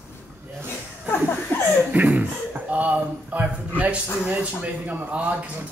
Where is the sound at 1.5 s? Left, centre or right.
Left.